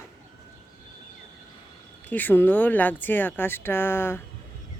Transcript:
কি সুন্দর লাগছে আকাশটা।